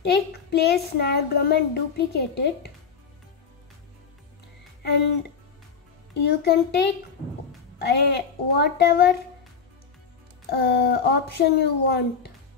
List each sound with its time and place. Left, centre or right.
0.0 s a child's voice: left
6.1 s a child's voice: left
7.8 s a child's voice: left
10.5 s a child's voice: left